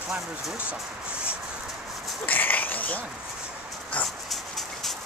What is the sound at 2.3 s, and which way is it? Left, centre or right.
Frog, left.